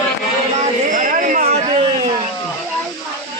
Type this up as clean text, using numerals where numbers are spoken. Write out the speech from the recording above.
Har Har Mahadev.